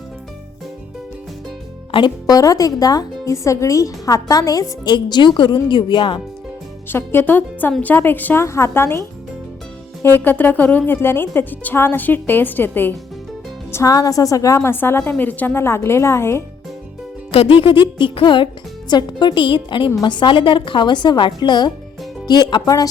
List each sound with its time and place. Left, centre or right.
1.9 s speech: left
2.2 s a woman's voice: left
4.9 s a woman's voice: left
6.8 s speech: left
8.4 s a woman's voice: left
10.0 s speech: left
13.8 s a woman's voice: left
14.7 s a woman's voice: left
17.6 s music: left
18.9 s a woman's voice: left